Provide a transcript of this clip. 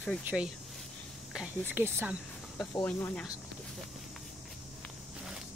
Fruit tree. Okay, let's get some before anyone else gets it.